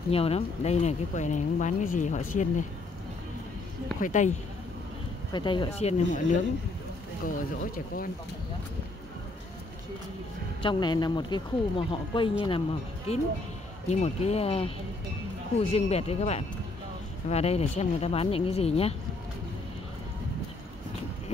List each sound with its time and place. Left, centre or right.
0.1 s speech: left
4.0 s speech: left
5.3 s speech: centre; by 8.1 s left
10.6 s speech: centre
15.7 s speech: left